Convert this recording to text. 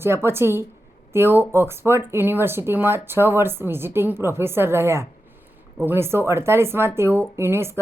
પછી તેઓ ઓક્સફર્ડ યુનિવર્સિટીમાં 6 વર્ષ વિઝિટિંગ પ્રોફેસર રહ્યા. 1948માં તેઓ.